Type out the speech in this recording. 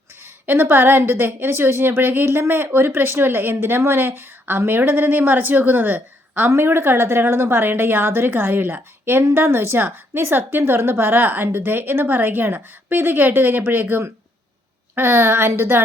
എന്ന് പറ അനിരുദ്ധേ എന്ന് ചോദിച്ചു കഴിഞ്ഞപ്പോഴേക്കും ഇല്ലമ്മേ, ഒരു പ്രശ്നമില്ല. എന്തിനാ മോനെ അമ്മയോട് എന്തിനാ നീ മറച്ചു വെക്കുന്നത്? അമ്മയോട് കള്ളത്തരങ്ങളൊന്നും പറയേണ്ട യാതൊരു കാര്യമില്ല. എന്താന്ന് വെച്ചാൽ നീ സത്യം തുറന്ന് പറ അനിരുദ്ധേ എന്ന് പറയുകയാണ്. അപ്പം ഇത് കേട്ട് കഴിഞ്ഞപ്പോഴേക്കും അനിരുദ്ധ.